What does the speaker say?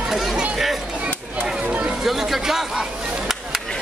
Eh, tu as vu quelqu'un?